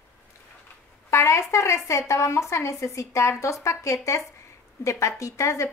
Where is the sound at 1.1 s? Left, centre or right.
Left.